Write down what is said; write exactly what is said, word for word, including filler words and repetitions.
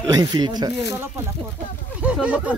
La infiltra. Solo por la foto. Solo por